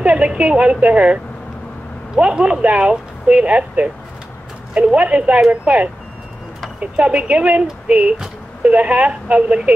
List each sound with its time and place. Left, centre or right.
0.0 s speech: centre
8.6 s speech: right